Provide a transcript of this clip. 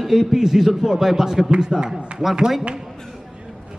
Season 4 by Basketballista. 1 point.